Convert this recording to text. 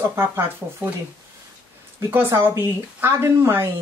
Upper part for folding, because I'll be adding my